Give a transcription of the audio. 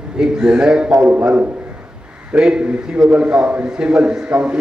एक निर्णायक पावल उबारून trade receivable discounting.